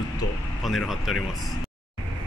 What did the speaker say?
っとパネル貼ってあります。